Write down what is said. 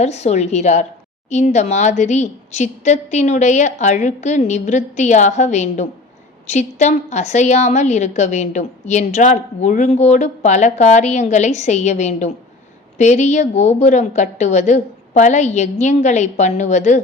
சொல்கிறார். இந்த மாதிரி சித்தத்தினுடைய அழுக்கு நிவிருத்தியாக வேண்டும். சித்தம் அசையாமல் இருக்க வேண்டும் என்றால் ஒழுங்கோடு பல காரியங்களை செய்ய வேண்டும். பெரிய கோபுரம் கட்டுவது, பல யக்ஞங்களை பண்ணுவது.